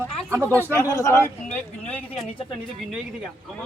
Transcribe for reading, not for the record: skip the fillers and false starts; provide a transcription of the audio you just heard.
আমরা দোষলাম। ভিন্ন হয়ে গেছি, নিচেরটা নিজে ভিন্ন হয়ে গেছি।